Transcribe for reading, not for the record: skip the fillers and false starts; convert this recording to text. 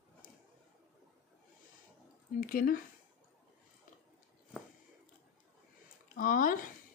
ఓకేనా? ఆల్.